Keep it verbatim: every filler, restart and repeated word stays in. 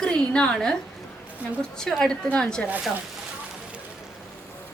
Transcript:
Green ആണ്. ഞാൻ കുറച്ച് അടുത്ത് കാണിച്ചു തരാം കേട്ടോ.